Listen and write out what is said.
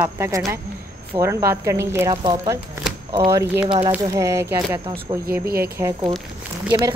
राब्ता करना है, फ़ौरन बात करनी। ये रहा पर्पल और ये वाला जो है क्या कहता हूँ उसको, ये भी एक है कोट। ये मेरे।